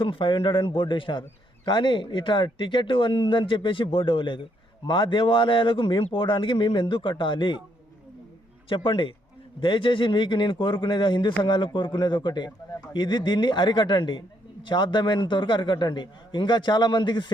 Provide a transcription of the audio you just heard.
500 అని బోర్డు వేసినారు. కానీ ఇట్లా టికెట్ ఉందని చెప్పేసి బోర్డు ఇవ్వలేదు. మా దేవాలయాలకు మేము పోవడానికి మేము ఎందుకు కట్టాలి చెప్పండి? దయచేసి మీకు నేను కోరుకునేది, హిందూ సంఘాలకు కోరుకునేది ఒకటి, ఇది దీన్ని అరికట్టండి, సాధ్యమైనంత వరకు అరికట్టండి. ఇంకా చాలామందికి.